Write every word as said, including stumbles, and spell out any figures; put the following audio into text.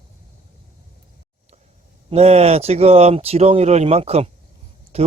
네, 지금 지렁이를 이만큼.